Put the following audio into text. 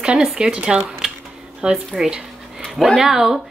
Kind of scared to tell. I was worried. What? But now